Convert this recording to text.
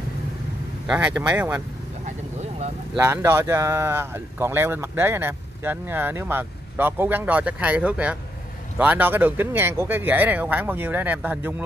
Cả 200 mấy không anh? 250 lên đó. Là anh đo cho còn leo lên mặt đế anh em. Cho anh nếu mà đo cố gắng đo chắc hai cái thước này á. Rồi anh đo cái đường kính ngang của cái rễ này khoảng bao nhiêu đấy anh em ta hình dung luôn.